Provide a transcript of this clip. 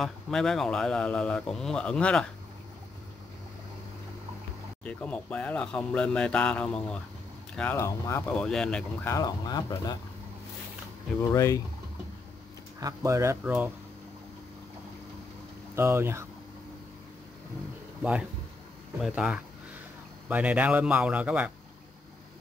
Mấy bé còn lại là cũng ẩn hết rồi. Chỉ có một bé là không lên meta thôi mọi người. Khá là ổn áp, cái bộ gen này cũng khá là ổn áp rồi đó. Ivory HP Retro tơ nha. Đây meta. Bài này đang lên màu nè các bạn.